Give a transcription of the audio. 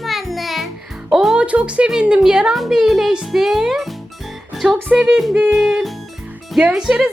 Anne. Oo, çok sevindim. Yaran da iyileşti. Çok sevindim. Görüşürüz.